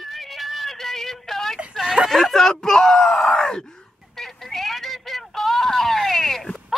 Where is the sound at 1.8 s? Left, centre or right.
Centre.